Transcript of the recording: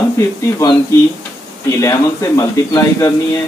151 की 11 से मल्टीप्लाई करनी है।